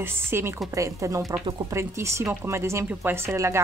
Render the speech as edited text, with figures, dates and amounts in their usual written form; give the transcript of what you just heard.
Semi coprente, non proprio coprentissimo come ad esempio può essere la